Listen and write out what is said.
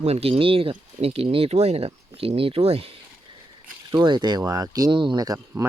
เหมือนกิ่งนี้นะครับนี่กิ่งนี้ด้วยนะครับกิ่งนี้ด้วย แต่ว่ากิ่งนะครับ